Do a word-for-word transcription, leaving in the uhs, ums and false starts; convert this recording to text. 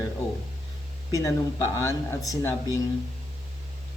Oath. Pinanumpaan at sinabing.